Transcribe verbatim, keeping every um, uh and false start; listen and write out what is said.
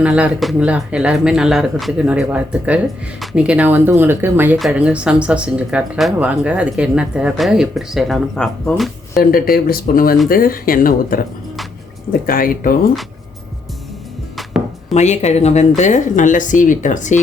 நல்லா இருக்கிறீங்களா? எல்லாருமே நல்லா இருக்கிறதுக்கு என்னுடைய வாழ்த்துக்கள். இன்றைக்கி நான் வந்து உங்களுக்கு மையக்கிழங்கு சம்சா செஞ்சு காட்டுறேன். வாங்க, அதுக்கு என்ன தேவை, எப்படி செய்யலாம்னு பார்ப்போம். ரெண்டு டேபிள் ஸ்பூனு வந்து எண்ணெய் ஊற்றுறேன். இது காயிட்டும். மையக்கிழங்கு வந்து நல்லா சீவிட்டோம். சீ.